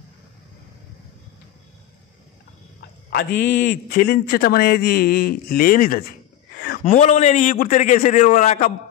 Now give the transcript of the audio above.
అది చలించటం అనేది లేనిది. అది మూలం లేని ఈ గుర్తెరిగే శరీరం రాక.